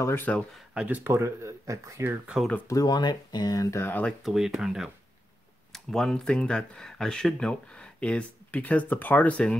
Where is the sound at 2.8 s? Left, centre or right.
Left.